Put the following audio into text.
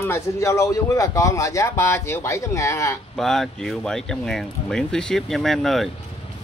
Này xin giao lưu với quý bà con là giá 3.700.000 à. 3.700.000 miễn phí ship nha mấy anh ơi.